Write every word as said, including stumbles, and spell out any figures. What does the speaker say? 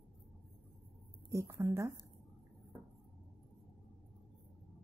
एक फंदा।